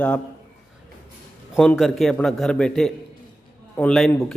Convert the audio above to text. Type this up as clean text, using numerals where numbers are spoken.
आप फ़ोन करके अपना घर बैठे ऑनलाइन बुकिंग।